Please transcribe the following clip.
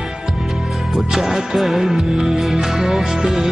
Почакай миг още.